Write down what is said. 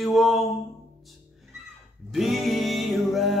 Won't be around.